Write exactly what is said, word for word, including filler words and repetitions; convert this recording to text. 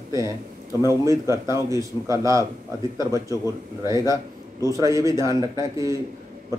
हैं। तो मैं उम्मीद करता हूं कि इसका लाभ अधिकतर बच्चों को रहेगा। दूसरा ये भी ध्यान रखना है कि।